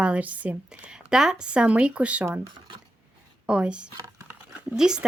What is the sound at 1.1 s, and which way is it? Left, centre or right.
Speech, centre.